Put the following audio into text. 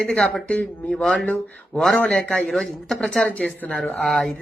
కాబట్టి మీ వాళ్ళు ఓర్వలేక ఈరోజు ఇంత ప్రచారం చేస్తున్నారు. ఆ ఇది.